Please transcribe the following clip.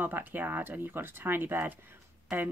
backyard and you've got a tiny bed,